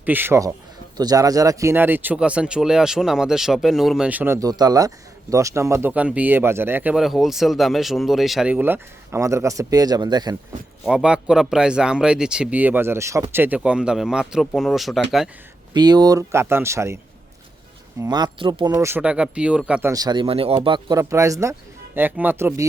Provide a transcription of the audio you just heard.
Piece সহ। তো যারা যারা কেনার ইচ্ছুক আছেন চলে আসুন আমাদের শপে, নূর ম্যানশনের দোতলা, 10 নম্বর দোকান, বিয়ে বাজার। একেবারে হোলসেল দামে সুন্দর এই শাড়িগুলো আমাদের কাছে পেয়ে যাবেন। দেখেন অবাক করা প্রাইসে আমরাই দিচ্ছি বিয়ে বাজারে সবচাইতে কম দামে, মাত্র 1500 টাকায় পিওর কাতান শাড়ি। মাত্র 1500 টাকা পিওর কাতান শাড়ি, মানে অবাক করা প্রাইস না, একমাত্র বিয়ে।